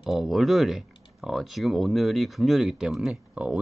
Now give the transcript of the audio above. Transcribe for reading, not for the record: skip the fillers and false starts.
월요일에 지금 오늘이 금요일이기 때문에.